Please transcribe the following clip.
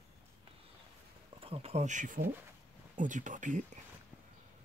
Après, on prend un chiffon ou du papier.